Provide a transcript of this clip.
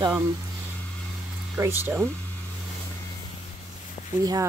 Greystone. We have.